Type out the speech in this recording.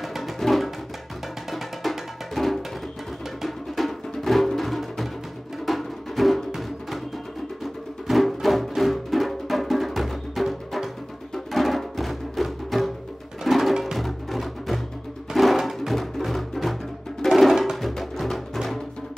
(no speech)